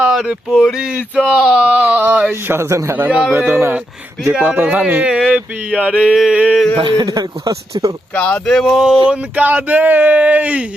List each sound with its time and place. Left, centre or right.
0.0 s a sound: centre
1.3 s speech: centre; by 3.1 s right
3.1 s a sound: centre
3.3 s speech: right
4.3 s speech: centre
4.9 s a sound: centre
6.7 s speech: right
7.1 s speech: right
8.1 s speech: centre
9.0 s speech: right